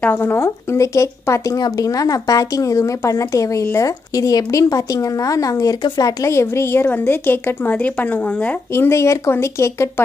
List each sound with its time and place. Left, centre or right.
0.0 s a woman's voice: left
1.6 s a woman's voice: left; by 8.5 s centre
8.7 s a woman's voice: left